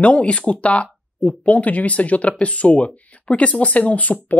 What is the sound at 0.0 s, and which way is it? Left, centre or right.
Speech, left.